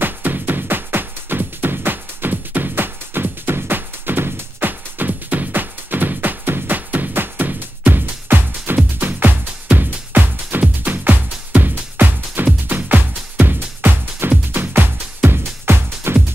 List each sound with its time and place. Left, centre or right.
0.0 s music: right
15.2 s music: right